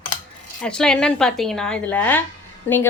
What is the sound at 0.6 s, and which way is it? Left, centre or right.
A woman's voice, centre.